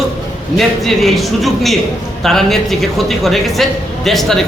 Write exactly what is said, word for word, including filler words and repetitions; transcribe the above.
নেত্রীর এই সুযোগ নিয়ে তারা নেত্রীকে ক্ষতি করে গেছে, দেশটারে।